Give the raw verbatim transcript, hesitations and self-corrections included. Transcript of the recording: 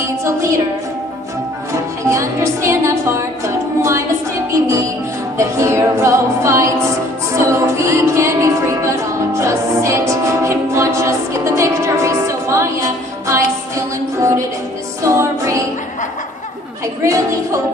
Needs a leader. I understand that part, but why must it be me? The hero fights so we can be free, but I'll just sit and watch us get the victory. So why am I still included in this story? I really hope.